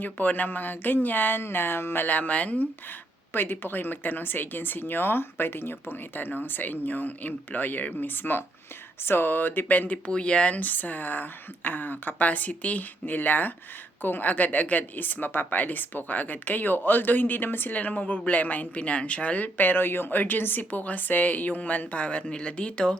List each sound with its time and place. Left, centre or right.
0.0 s a woman's voice: left
3.3 s a woman's voice: left
10.1 s a woman's voice: left